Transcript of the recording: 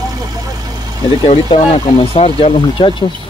Mire que ahorita van a comenzar ya los muchachos.